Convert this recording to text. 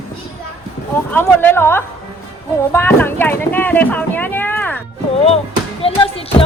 โอ้เอาหมดเลยเหรอ โหบ้านหลังใหญ่แน่ๆเลยคราวเนี้ยเนี่ยโหเลือกสีเขียว